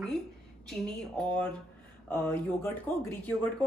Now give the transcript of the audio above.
चीनी और योगर्ट को, ग्रीक योगर्ट को।